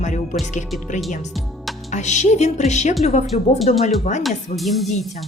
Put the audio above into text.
Маріупольських підприємств. А ще він прищеплював любов до малювання своїм дітям.